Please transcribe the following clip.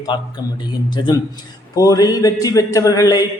பார்க்க முடிகின்றது. போரில் வெற்றி பெற்றவர்களை